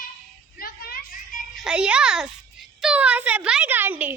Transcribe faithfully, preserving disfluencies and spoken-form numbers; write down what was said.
Yes, તું હશે ભાઈ ગાંડી.